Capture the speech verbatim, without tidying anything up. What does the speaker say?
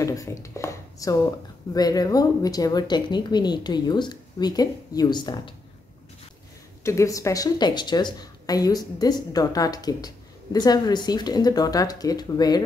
Effect. So wherever, whichever technique we need to use, we can use that. To give special textures, I use this dot art kit. This I've received in the dot art kit where